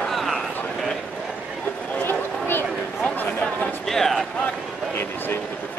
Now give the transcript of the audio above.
Okay. Yeah. And is able to.